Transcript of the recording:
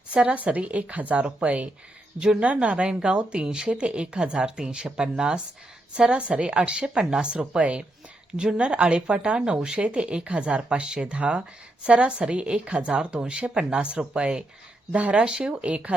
सरासरी 1000 रुपये. जुन्नर नारायणगाव 300 ते 1350, सरासरी 850 रुपये. जुन्नर आळेफाटा 900 ते 1510, सरासरी 1250 रुपये. धाराशिव एक.